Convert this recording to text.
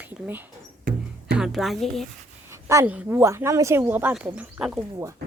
เห็นไหม อาหารปลาเยอะแยะ นั่นวัวนั่นไม่ใช่วัวบ้านผมนั่นก็วัว